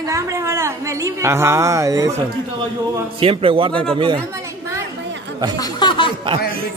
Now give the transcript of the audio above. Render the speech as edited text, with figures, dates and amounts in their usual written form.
Hambre, hola, me limpio. Ajá, eso. Siempre guardan comida.